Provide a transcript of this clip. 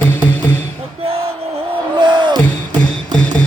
박병호 홈런!